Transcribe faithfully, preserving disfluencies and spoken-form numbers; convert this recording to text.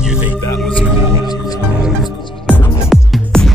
You think that was cool?